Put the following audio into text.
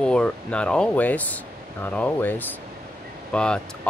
Or not always, but